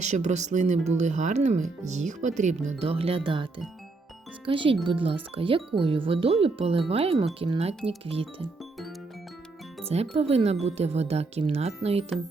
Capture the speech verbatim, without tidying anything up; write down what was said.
Щоб рослини були гарними, їх потрібно доглядати. Скажіть, будь ласка, якою водою поливаємо кімнатні квіти? Це повинна бути вода кімнатної температури.